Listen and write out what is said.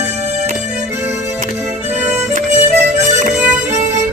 (no speech)